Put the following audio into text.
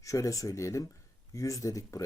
Şöyle söyleyelim. 100 dedik buraya.